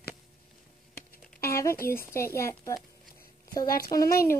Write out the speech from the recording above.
I haven't used it yet, but so that's one of my new